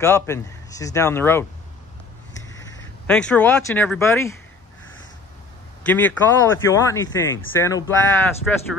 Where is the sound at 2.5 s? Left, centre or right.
Centre.